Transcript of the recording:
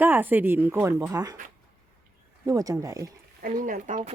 กล้าใส่ดินก่อนบ่คะ หรือว่าจั่งใด อันนี้นะตั้ง